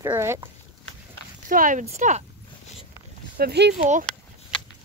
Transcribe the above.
It, so I would stop. But people